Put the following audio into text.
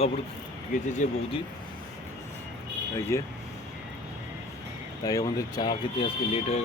কাপড় কেচেছে বৌদি, এই যে, তাই আমাদের চা খেতে আজকে লেট হয়ে।